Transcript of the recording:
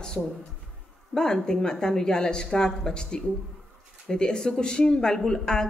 Sóol. Ba'anten ma' táan u ya'ala'al xKáakbach ti' u? Leti'e' suuk u xíimbal bul áak.